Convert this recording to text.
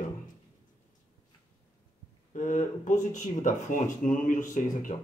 O positivo da fonte no número 6 aqui, ó.